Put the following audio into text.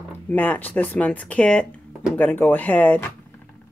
Match this month's kit. I'm going to go ahead.